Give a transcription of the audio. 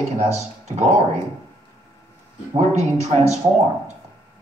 Taking us to glory. We're being transformed.